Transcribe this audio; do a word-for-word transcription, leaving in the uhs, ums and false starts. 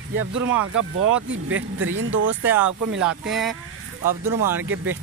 ये अब्दुलरहमान का बहुत ही बेहतरीन दोस्त है, आपको मिलाते हैं अब्दुलरहमान के।